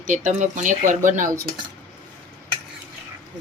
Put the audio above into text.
તે તમે પણ એકવાર બનાવજો.